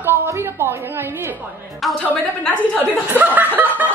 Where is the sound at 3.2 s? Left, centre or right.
Right.